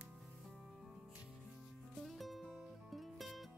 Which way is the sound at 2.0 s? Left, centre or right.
Centre.